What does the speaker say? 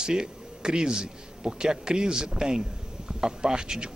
Crise, porque a crise tem a parte de